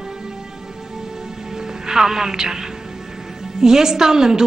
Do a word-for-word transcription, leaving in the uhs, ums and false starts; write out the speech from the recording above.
Հա, մամ ջան։ Ես տանն եմ, դու։